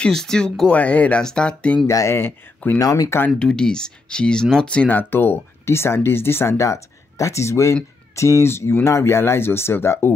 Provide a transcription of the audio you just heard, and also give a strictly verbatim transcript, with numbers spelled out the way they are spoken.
If you still go ahead and start thinking that eh, Queen Naomi can't do this, she is nothing at all, this and this, this and that, that is when things you now realize yourself that, oh.